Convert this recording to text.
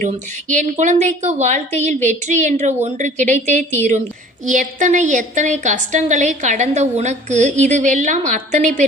என் குழந்தைக்கு வாழ்க்கையில் வெற்றி என்ற ஒன்று கிடைத்தே தீரும். எத்தனை எத்தனை கஷ்டங்களை கடந்த உனக்கு இதுவெல்லாம் அத்தனை.